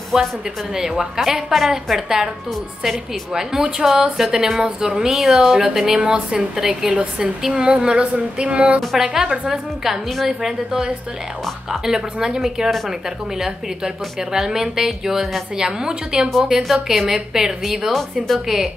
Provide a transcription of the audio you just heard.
Puedas sentir con el ayahuasca. Es para despertar tu ser espiritual. Muchos lo tenemos dormido, lo tenemos entre que lo sentimos, no lo sentimos. Para cada persona es un camino diferente todo esto, la ayahuasca. En lo personal yo me quiero reconectar con mi lado espiritual porque realmente yo desde hace ya mucho tiempo siento que me he perdido, siento que